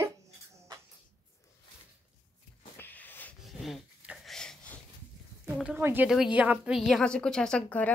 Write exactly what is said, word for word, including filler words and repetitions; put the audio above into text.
और ये देखो यहाँ पे, यहाँ से कुछ ऐसा घर है।